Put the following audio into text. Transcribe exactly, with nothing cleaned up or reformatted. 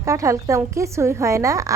কাঁঠাল তেমন কিছুই হয় না।